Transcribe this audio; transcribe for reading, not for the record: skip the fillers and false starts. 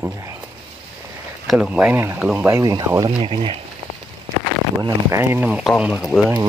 Cái luồng bẫy này là cái luồng bẫy huyền thoại lắm nha cả nhà. Bữa năm cái năm con mà bữa.